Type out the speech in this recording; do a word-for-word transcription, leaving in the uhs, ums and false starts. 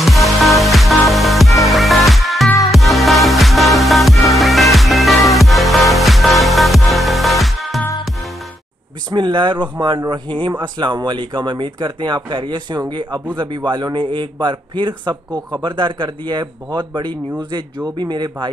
बिस्मिल्लाहिर्रहमानिर्रहीम, अस्सलाम वालेकुम। उम्मीद करते हैं आप खैरियत से होंगे। अबू ज़बी वालों ने एक बार फिर सबको ख़बरदार कर दिया है। बहुत बड़ी न्यूज़ है। जो भी मेरे भाई।